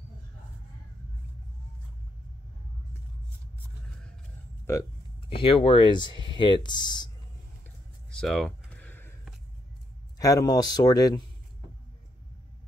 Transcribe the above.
But here were his hits. So, had them all sorted.